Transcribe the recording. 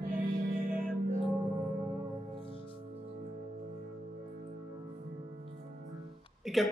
Ik heb